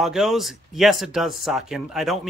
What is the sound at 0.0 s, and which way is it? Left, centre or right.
Speech, centre.